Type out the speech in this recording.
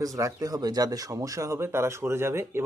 রাখতে হবে, যাদের সমস্যা হবে তারা সরে যাবে।